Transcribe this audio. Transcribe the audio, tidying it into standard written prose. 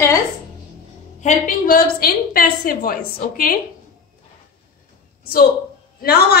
As helping verbs in passive voice. Okay, so now.